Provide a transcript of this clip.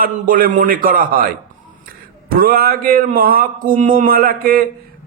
বলে মনে করা হয়। প্রয়াগের মহাকুম্ভ মেলাকে